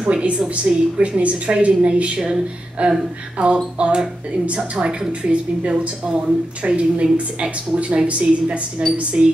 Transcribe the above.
Point is obviously Britain is a trading nation. Our entire country has been built on trading links, exporting overseas, investing overseas.